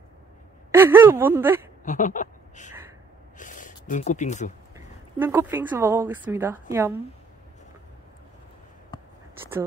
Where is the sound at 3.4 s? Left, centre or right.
Left.